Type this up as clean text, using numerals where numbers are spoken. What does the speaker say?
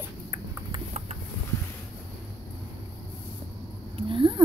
No.